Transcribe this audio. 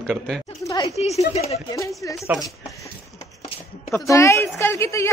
करते हैं। सबसे भारी चीज रखी है ना इसलिए सब। तो गाइस कल की तैयारी।